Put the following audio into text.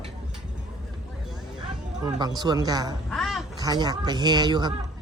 คนบางส่วนก็ ขายากไปแห่อยู่ครับ